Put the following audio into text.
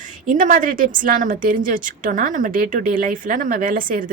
இந்த மாதிரி டிப்ஸ்லாம் நம்ம தெரிஞ்சு வச்சுக்கிட்டோன்னா நம்ம day to day லைஃப்பில் நம்ம வேலை செய்கிறது.